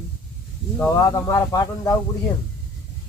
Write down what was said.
તો હવે આ તમારે પાટણ જવું પડશે ને.